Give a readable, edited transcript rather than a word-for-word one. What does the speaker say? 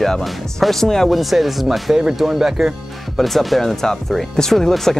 Job on this. Personally, I wouldn't say this is my favorite Doernbecher, but it's up there in the top 3. This really looks like a